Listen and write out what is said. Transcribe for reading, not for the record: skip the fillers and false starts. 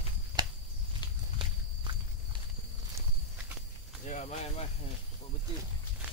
Ya, mai, mai. Pokok betik.